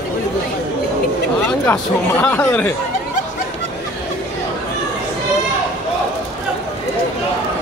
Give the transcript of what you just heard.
¡Anga su madre!